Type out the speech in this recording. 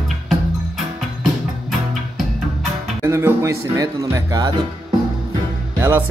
No meu conhecimento no mercado, ela.